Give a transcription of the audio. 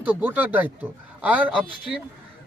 তো গোটার দায়িত্ব। আর আপস্ট্রিম।